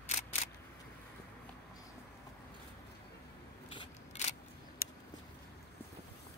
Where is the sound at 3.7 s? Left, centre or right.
Left.